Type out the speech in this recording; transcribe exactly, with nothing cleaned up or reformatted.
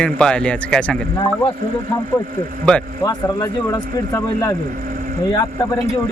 पाहिले आज, काय सांगेल? नाही, वासरू ठाम पळतं. बर. वासराला जेवढा स्पीडचा बैल लागेल, म्हणजे आतापर्यंत जेवढी.